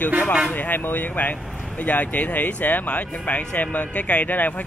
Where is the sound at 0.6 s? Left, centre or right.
Left.